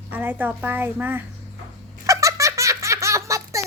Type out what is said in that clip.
อะไรต่อไปมา มาตื่